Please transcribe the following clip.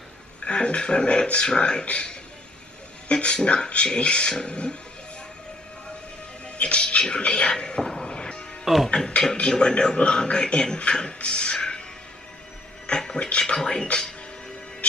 And Vanette's right. It's not Jason. It's Julian. Oh. Until you are no longer infants. At which point,